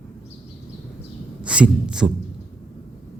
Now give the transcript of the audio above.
สิ้นสุด